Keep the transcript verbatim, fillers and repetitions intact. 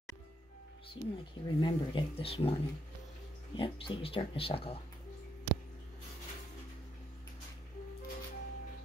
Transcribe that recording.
Seemed like he remembered it this morning. Yep, see, he's starting to suckle.